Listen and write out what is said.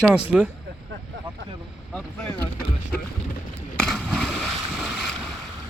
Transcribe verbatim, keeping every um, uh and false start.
Şanslı. Atlayalım. Atlayın arkadaşlar.